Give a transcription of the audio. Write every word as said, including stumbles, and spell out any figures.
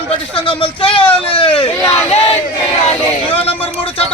పటిష్టంగా అమలు చేయాలి. జీవో నంబర్ మూడు చట్టం.